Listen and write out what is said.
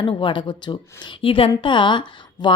నువ్వు అడగొచ్చు. ఇదంతా.